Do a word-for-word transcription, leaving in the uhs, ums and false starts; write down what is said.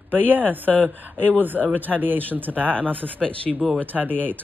But yeah, so it was a retaliation to that, and I suspect she will retaliate.